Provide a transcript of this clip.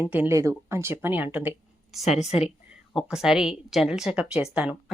తినలేదు అని చెప్పని అంటుంది. సరే సరే, ఒక్కసారి జనరల్ చెకప్ చేస్తాను.